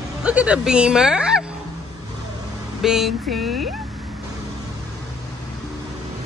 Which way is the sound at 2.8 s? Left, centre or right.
Centre.